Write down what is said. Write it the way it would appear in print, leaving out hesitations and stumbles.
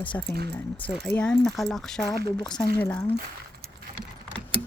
Sa Finland. So, ayan, nakalock siya. Bubuksan nyo lang.